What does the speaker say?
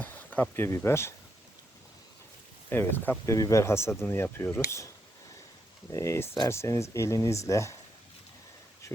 Kapya biber. Evet, kapya biber hasadını yapıyoruz. İsterseniz elinizle.